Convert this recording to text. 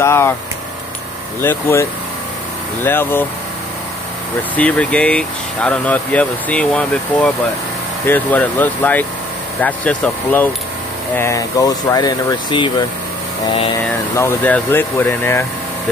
Our liquid level receiver gauge. I don't know if you ever seen one before, but here's what it looks like. That's just a float and goes right in the receiver, and as long as there's liquid in there,